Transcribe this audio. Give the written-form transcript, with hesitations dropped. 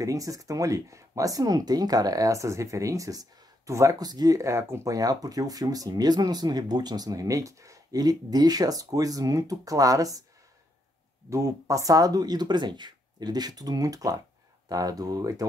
Referências que estão ali. Mas se não tem, cara, essas referências, tu vai conseguir acompanhar, porque o filme, assim, mesmo não sendo reboot, não sendo remake, ele deixa as coisas muito claras do passado e do presente. Ele deixa tudo muito claro, tá? Então.